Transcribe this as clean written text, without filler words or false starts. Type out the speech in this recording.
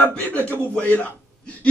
La Bible que vous voyez là,